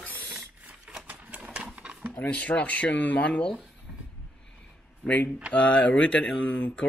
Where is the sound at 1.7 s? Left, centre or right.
Right.